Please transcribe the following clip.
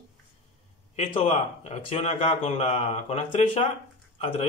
Esto va, acciona acá con la estrella, atraviesa.